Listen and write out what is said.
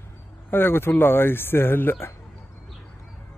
هذا قلت والله غيستاهل.